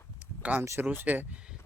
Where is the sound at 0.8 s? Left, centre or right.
Right.